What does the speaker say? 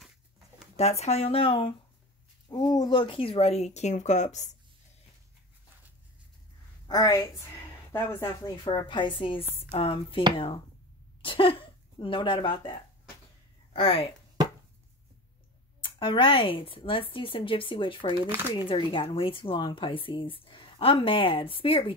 That's how you'll know. Ooh, look, he's ready. King of Cups. All right. That was definitely for a Pisces female. No doubt about that. All right. All right. Let's do some Gypsy Witch for you. This reading's already gotten way too long, Pisces. I'm mad. Spirit be